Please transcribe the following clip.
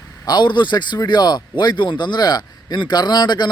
ಅವ್ರದ್ದು sex video ಹೋಯ್ತು ಅಂತಂದರೆ ಇನ್ನು ಕರ್ನಾಟಕ.